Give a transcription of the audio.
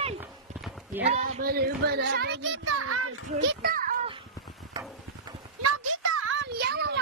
Yeah. Try to get the no, get the yellow.